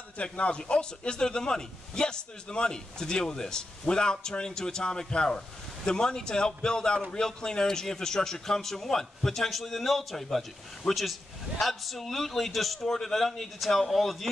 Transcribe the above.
The technology. Also, is there the money? Yes, there's the money to deal with this without turning to atomic power. The money to help build out a real clean energy infrastructure comes from one, potentially the military budget, which is absolutely distorted. I don't need to tell all of you.